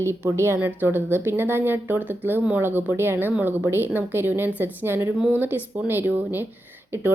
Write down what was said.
മല്ലിപ്പൊടിയാണ് ഇട്ട് കൊടുത്തത്. പിന്നെ അതാ ഞാൻ ഇട്ട് കൊടുത്തിട്ടുള്ളത് മുളക് പൊടിയാണ്. മുളക് പൊടി നമുക്ക് എരിവിനനുസരിച്ച് ഞാനൊരു 3 ടീസ്പൂൺ എരിവിന് ഇട്ട്.